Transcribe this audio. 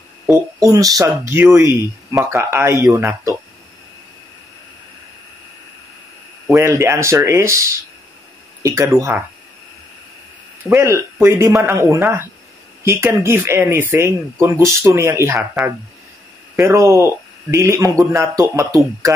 O unsa gyoy makaayo nato? Well, the answer is ikaduha. Well, pwede man ang una. He can give anything kung gusto niyang ihatag. Pero dili man gud nato matugkad.